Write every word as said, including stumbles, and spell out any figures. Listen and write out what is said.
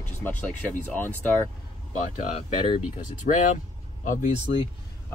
Which is much like Chevy's OnStar, but uh, better because it's Ram, obviously.